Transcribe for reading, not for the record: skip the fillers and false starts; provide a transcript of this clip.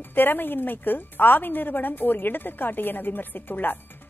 திறமையின்மைக்கு ஆவின் நிறுவனம் ஓர் எடுத்துக்காட்டு என விமர்சித்துள்ளார்.